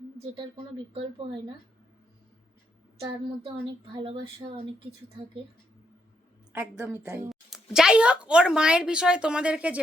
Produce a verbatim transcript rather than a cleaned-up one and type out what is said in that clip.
যেটার কোনো বিকল্প হয় না। তার মধ্যে অনেক ভালোবাসা, অনেক কিছু থাকে। একদমই তাই। যাই হোক, ওর মায়ের বিষয়ে তোমাদেরকে।